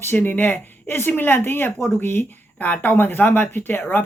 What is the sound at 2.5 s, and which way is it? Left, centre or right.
Speech, left.